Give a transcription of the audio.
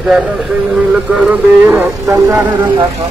যেন সেই নীল করবের অত্যাচারের।